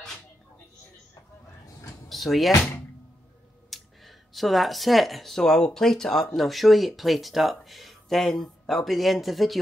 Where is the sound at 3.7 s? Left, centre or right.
Centre.